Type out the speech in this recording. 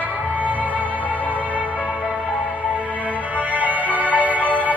(no speech)